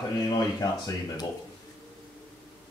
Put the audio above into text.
I know you can't see me, but.